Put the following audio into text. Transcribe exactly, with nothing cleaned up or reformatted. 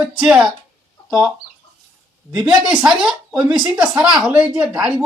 হচ্ছে তো দিবে কি সারিয়ে ওই মেশিনটা সারা হলেই যে ঢাড়িব।